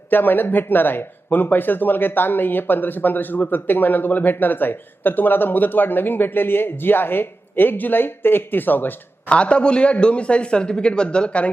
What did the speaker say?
त्या महिन्यात भेटणार आहे. म्हणून पैशाचा तुम्हाला काही ताण नाहीये. 1500 1500 रुपये प्रत्येक महिन्याला तुम्हाला भेटणारच आहे. तर तुम्हाला आता मुदतवाढ नवीन भेटलेली आहे, जी आहे 1 जुलै ते 31 ऑगस्ट. आता बोलूया डोमिसाईल सर्टिफिकेट बद्दल, कारण.